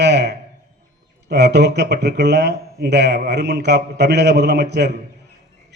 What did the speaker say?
துவக்கப்பட்டிருக்குள்ள இந்த வருமுன் தமிழக முதலமைச்சர்.